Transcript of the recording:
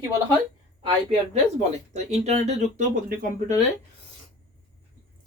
কি বলা হয়? আইপি অ্যাড্রেস বলে। তাহলে ইন্টারনেটে যুক্ত প্রতিটি কম্পিউটারে।